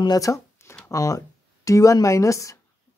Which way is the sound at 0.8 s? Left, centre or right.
Left.